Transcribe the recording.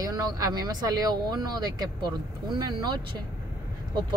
A mí me salió uno de que por una noche o por